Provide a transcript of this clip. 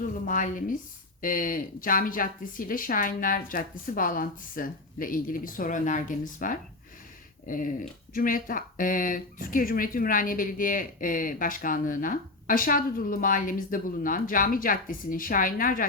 Mahallemiz Cami Caddesi ile Şahinler Caddesi bağlantısı ile ilgili bir soru önergemiz var. Türkiye Cumhuriyeti Ümraniye Belediye Başkanlığı'na Aşağı Dudullu mahallemizde bulunan Cami Caddesi'nin Şahinler